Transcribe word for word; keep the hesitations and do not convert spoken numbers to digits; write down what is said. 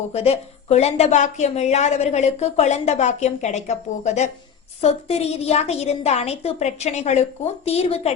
போகுது. குழந்தை பாக்கியம் இல்லாதவர்களுக்கு குழந்தை பாக்கியம் கிடைக்க போகுது. சொத்து ரீதியாக இருந்த அனைத்து பிரச்சனைகளுக்கும் தீர்வு.